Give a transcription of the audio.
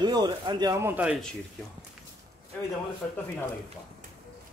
2 ore andiamo a montare il cerchio e vediamo l'effetto finale che fa.